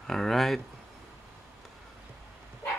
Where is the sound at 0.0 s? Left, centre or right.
Centre.